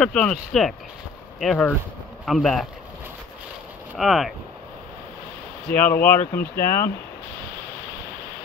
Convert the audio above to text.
Tripped on a stick. It hurt. I'm back. Alright. See how the water comes down?